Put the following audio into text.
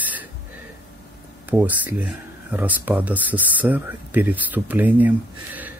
После распада СССР, перед вступлением.